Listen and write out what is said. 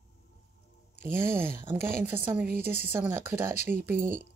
Yeah, I'm getting for some of you, this is someone that could actually be